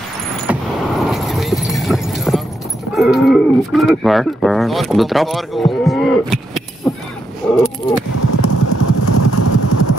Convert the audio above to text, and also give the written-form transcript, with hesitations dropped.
Waar? Waar? Op de trap? Zwaar gewond.